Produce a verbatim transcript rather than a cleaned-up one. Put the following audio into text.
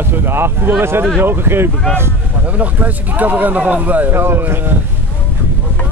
De Haag voetbalwedstrijd is hoog gegrepen. We hebben nog een klein stukje cabaret nog wel erbij. Ja.